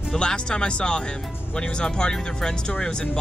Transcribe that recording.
The last time I saw him, when he was on Party With Your Friends tour, it was in